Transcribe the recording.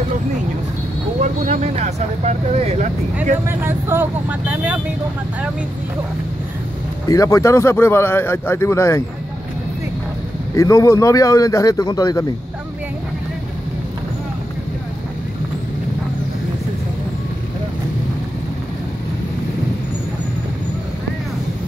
Los niños, ¿hubo alguna amenaza de parte de él a ti? Él me amenazó con matar a mi amigo, matar a mis hijos. ¿Y le aportaron esa prueba al tribunal ahí? Sí. ¿Y no había orden de arresto contra él también? También.